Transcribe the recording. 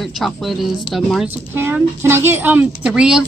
Chocolate is the marzipan. Can I get 3 of